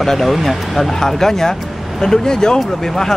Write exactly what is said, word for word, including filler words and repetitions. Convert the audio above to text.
Pada daunnya, dan harganya tentunya jauh lebih mahal.